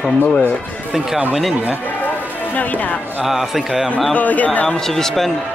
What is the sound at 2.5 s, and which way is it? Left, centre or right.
Speech, left.